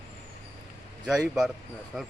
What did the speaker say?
Jai Bharat national.